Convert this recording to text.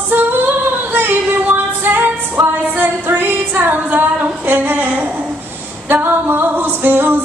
To leave me once and twice and three times, I don't care. It almost feels.